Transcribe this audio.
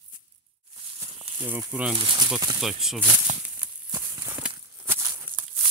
Nie wiem, którędy, chyba tutaj trzeba.